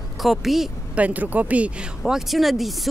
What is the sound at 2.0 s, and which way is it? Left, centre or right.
Speech, centre.